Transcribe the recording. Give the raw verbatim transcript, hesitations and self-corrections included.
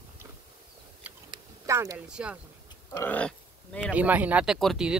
Tan delicioso. Imagínate curtidito.